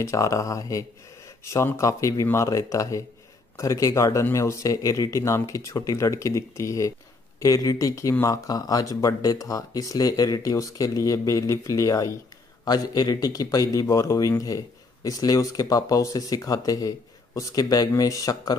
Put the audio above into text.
जा रहा है। शॉन काफ़ी बीमार रहता है। घर के गार्डन में उसे एरिटी नाम की छोटी लड़की दिखती है। एरिटी की माँ का आज बर्थडे था, इसलिए एरिटी उसके लिए बे लीफ ले आई। आज एरिटी की पहली बोरोविंग है, इसलिए उसके पापा उसे सिखाते हैं। उसके बैग में शक्कर।